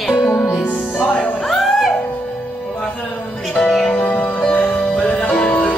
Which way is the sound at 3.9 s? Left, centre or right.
Left.